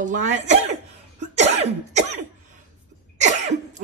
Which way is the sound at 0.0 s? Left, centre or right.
Right.